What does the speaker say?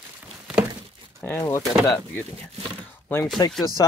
And look at that beauty. Let me take this